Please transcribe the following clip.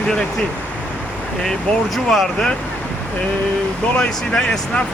Lireti borcu vardı. Dolayısıyla esnaf